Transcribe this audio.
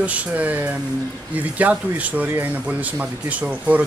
Η δικιά του ιστορία είναι πολύ σημαντική στο χώρο.